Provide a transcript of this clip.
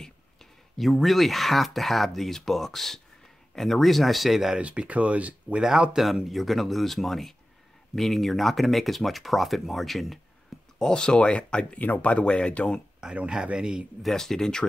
You really have to have these books. And the reason I say that is because without them, you're going to lose money, meaning you're not going to make as much profit margin. Also, I by the way, I don't have any vested interest.